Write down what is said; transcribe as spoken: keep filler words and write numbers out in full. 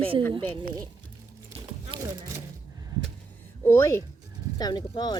บ่งหันแบ่งนี้ เอาเลยนะ โอ้ยเจ้านี่ก็พ่อ